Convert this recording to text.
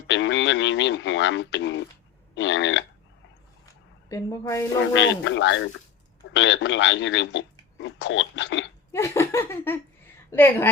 เป็นมึนๆ เวียนๆ หัว มันเป็นอิหยังนี่ล่ะ เป็นบ่ค่อยโล่งๆ เลขมันหลาย เลขมันหลายที่ได้บุโพด เลขหลา